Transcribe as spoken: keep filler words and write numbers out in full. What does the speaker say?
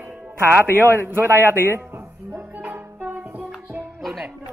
Thả tí thôi, duỗi tay ra tí. Ừ này.